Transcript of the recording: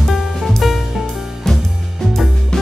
(no speech)